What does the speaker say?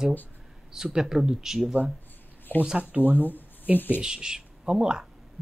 Super produtiva, com Saturno em Peixes. Vamos lá.